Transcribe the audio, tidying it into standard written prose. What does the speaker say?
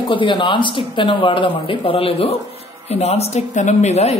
కొద్దిగా non stick పెనం వాడదామండి, పర్వాలేదు. ఈ నాన్ స్టిక్ పెనం మీద.